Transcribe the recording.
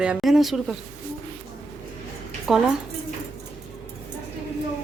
এখানে শুরু কর। কলা।